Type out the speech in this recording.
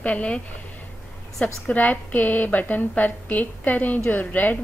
पहले सब्सक्राइब के बटन पर क्लिक करें जो रेड।